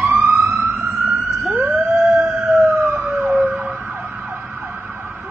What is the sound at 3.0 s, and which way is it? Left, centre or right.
Emergency vehicle, right.